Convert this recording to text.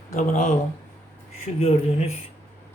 Kabını alalım. Şu gördüğünüz.